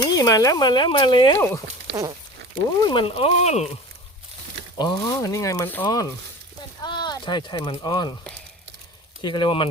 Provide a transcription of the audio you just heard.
นี่มาแล้วมาแล้วมาแล้ว อุ้ยมันอ้อน อ๋อ นี่ไงมันอ้อน มันอ้อน ใช่ใช่มันอ้อน ที่เขาเรียกว่ามัน